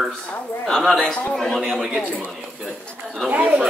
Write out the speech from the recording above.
I'm not asking for money, I'm going to get you money, okay? So don't be afraid.